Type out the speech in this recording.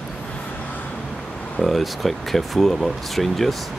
Is quite careful about strangers.